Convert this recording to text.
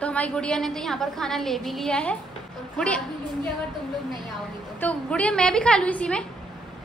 तो हमारी गुड़िया ने तो यहाँ पर खाना ले भी लिया है। गुड़िया भी लूंगी अगर तुम लोग नहीं आओगे तो। गुड़िया मैं भी खा लूँ इसी में?